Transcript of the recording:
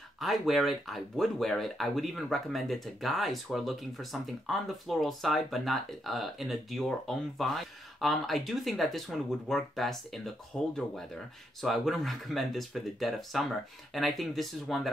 I wear it, I would wear it, I would even recommend it to guys who are looking for something on the floral side, but not in a Dior Homme vibe. I do think that this one would work best in the colder weather, so I wouldn't recommend this for the dead of summer. And I think this is one that